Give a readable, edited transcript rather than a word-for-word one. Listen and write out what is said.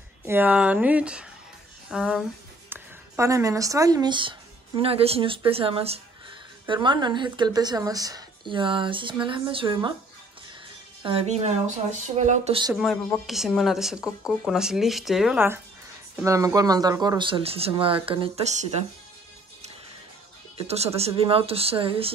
Ja nüüd paneme ennast valmis. Mina käisin just pesemas. Herman on hetkel pesemas ja siis me läheme sööma. Viime osa asju veel autosse, ma juba pakkisin mõned asjad kokku, kuna siin lifti ei ole. Ja me oleme kolmandal korrusel, siis on vaja ikka neid tassida. Et osad asjad viime autosse ja siis.